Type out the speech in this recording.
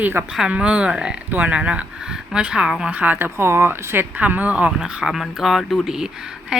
กับ primer แหละตัวนั้นอะเมื่อเช้านะคะ แต่พอเช็ด primer ออกนะคะ มันก็ดูดีให้